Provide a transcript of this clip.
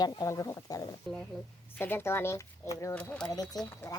এখন রোপণ করতে হবে এগুলো। তো আমি এগুলো রোপণ করে দিচ্ছি। আপনারা।